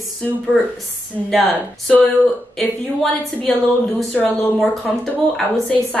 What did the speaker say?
Super snug. So if you want it to be a little looser, a little more comfortable, I would say size